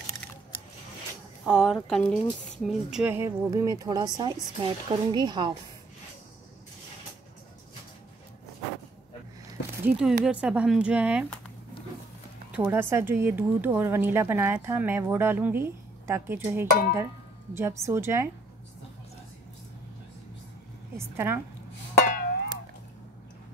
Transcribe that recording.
और condense milk जो है वो भी मैं थोड़ा सा इसमें ऐड करूँगी, हाफ। जी तो व्यूअर्स, अब हम जो है थोड़ा सा जो ये दूध और वनीला बनाया था मैं वो डालूँगी ताकि जो है ये अंदर जब्स हो जाए इस तरह।